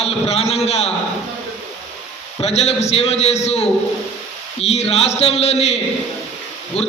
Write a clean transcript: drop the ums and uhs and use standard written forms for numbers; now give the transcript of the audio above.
వాళ్ళు ప్రాణంగా ప్రజలకు సేవ చేస్తూ ఈ రాష్ట్రంలోని.